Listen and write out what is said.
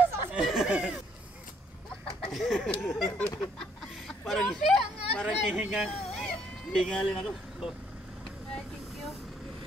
Parang hihingalin ako. Ay, thank you.